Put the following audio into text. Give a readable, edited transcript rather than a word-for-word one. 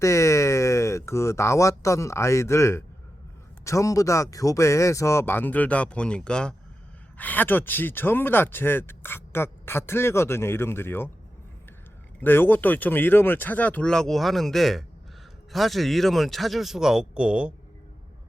그때 그 나왔던 아이들 전부 다 교배해서 만들다 보니까 아주 전부 다 제 각각 다 틀리거든요, 이름들이요. 근데 요것도 좀 이름을 찾아 둘라고 하는데 사실 이름을 찾을 수가 없고.